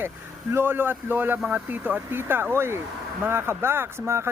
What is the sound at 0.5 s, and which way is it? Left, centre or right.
Speech, right.